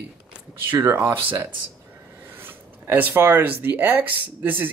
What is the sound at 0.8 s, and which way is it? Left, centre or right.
Speech, right.